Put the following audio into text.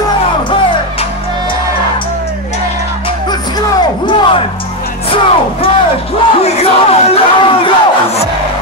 Hey. Let's go! 1, 2, 3, we go! Go!